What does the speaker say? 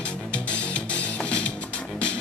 (no speech)